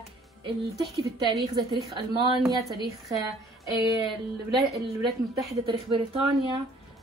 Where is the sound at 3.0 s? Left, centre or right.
Centre.